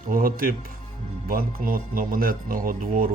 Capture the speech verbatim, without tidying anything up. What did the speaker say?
Логотип банкнотно-монетного двору.